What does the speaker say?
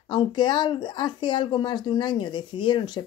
Aunque hace algo más de un año decidieron separarse.